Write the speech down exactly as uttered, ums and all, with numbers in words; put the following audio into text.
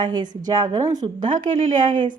आहेस, जागरण सुद्धा केलेले आहेस.